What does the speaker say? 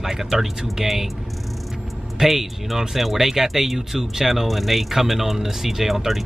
Like a 32 Gang page, you know what I'm saying? Where they got their YouTube channel and they coming on the CJ on 32.